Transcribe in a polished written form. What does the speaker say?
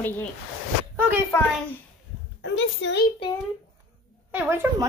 48. Okay, fine. I'm just sleeping. Hey, where's your money?